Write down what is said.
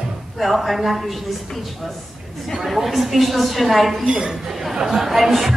Well, I'm not usually speechless, so I won't be speechless tonight either. I'm sure.